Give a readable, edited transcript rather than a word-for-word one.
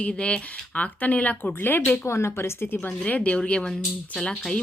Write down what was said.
ಇದೆ, ಆಗ್ತಾನೆ ಇಲ್ಲ, ಕೊಡಲೇಬೇಕು ಅನ್ನೋ ಪರಿಸ್ಥಿತಿ ಬಂದರೆ ದೇವ್ರಿಗೆ ಒಂದು ಸಲ ಕೈ.